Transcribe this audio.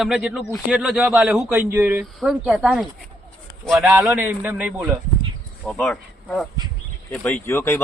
તમને જેટલું પૂછીએ એટલો જવાબ આલે. હું કઈ જોઈ રે? કોઈ કહેતા નહીં. ઓને આલો ને, એમને એમ નહીં બોલે. ઓભળ. હા. એ ભાઈ જો કઈ.